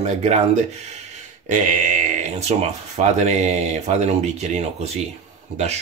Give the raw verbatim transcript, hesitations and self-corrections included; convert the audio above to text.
È grande e insomma fatene, fatene un bicchierino così da.